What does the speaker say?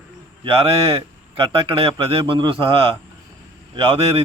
ಯಾರೇ ಕಟ್ಟಕಡೆಯ ಪ್ರಜೆ ಬಂದರೂ ಸಹ ಯಾವುದೇ ರೀತಿ.